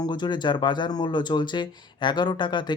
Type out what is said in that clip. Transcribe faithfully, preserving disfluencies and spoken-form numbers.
জুড়ে, যার বাজার মূল্য চলছে এগারো টাকা থেকে।